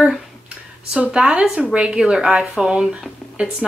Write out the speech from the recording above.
So that is a regular iPhone. It's